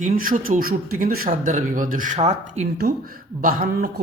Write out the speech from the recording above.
364 কিন্তু 7 দ্বারা বিভাজ্য, 7 ইন্টু 52।